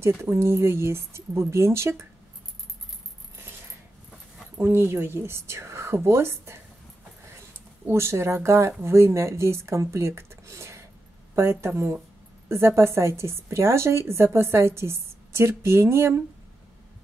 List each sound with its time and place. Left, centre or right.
0.0 s a woman's voice: right
4.6 s a woman's voice: right
7.9 s a woman's voice: right